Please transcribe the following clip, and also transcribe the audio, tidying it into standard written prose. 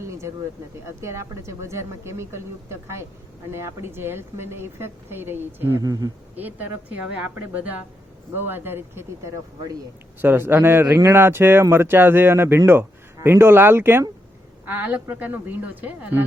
જરૂરત નથી. અત્યારે આપણે જે બજારમાં કેમિકલ યુક્ત ખાય અને આપણી જે હેલ્થને ઇફેક્ટ થઈ રહી છે, એ તરફથી હવે આપણે બધા ગૌ આધારિત ખેતી તરફ વળીએ. સરસ. અને રીંગણા છે, મરચા છે અને ભીંડો. ભીંડો લાલ કેમ? આ અલગ પ્રકારનો ભીંડો છે. આ લાલ.